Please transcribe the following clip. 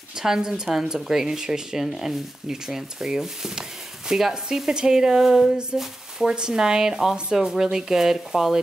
Tons and tons of great nutrition and nutrients for you. We got sweet potatoes for tonight, also really good quality.